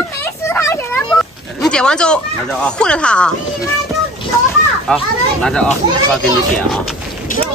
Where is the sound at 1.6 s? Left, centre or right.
Centre.